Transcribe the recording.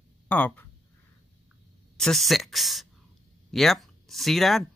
Up to 6. Yep, see that?